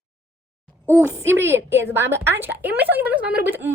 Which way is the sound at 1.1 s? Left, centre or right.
Centre.